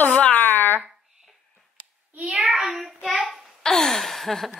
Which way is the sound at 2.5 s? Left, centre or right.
Centre.